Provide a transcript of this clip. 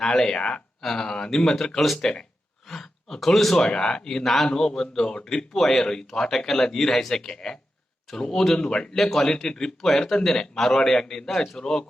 ನಾಳೆಯ ನಿಮ್ಮ ಹತ್ರ ಕಳಿಸ್ತೇನೆ. ಕಳಿಸುವಾಗ ಈಗ ನಾನು ಒಂದು ಡ್ರಿಪ್ ವೈರ್, ಈ ತೋಟಕ್ಕೆಲ್ಲ ನೀರು ಹಾಯ್ಸೋಕ್ಕೆ ಚಲೋದೊಂದು ಒಳ್ಳೆ quality drip wire ತಂದೇನೆ ಮಾರ್ವಾಡಿ ಅಂಗಡಿಯಿಂದ. ಚಲೋ.